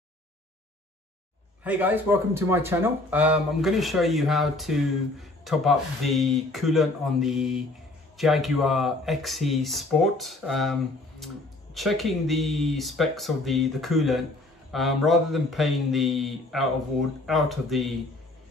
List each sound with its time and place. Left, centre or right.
1.6 s speech: centre